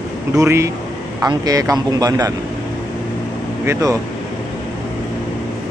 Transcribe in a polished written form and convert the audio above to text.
Duri Angke Kampung Bandan. Gitu.